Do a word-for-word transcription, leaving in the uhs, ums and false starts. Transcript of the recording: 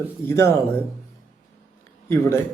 ഇതാണ് ഇവിടെ.